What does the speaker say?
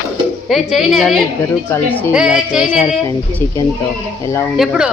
పిల్లలు ఇద్దరు కలిసి ఇలా చేశారు ఫ్రెండ్స్ చికెన్తో. ఎలా ఉందో. ఎప్పుడు?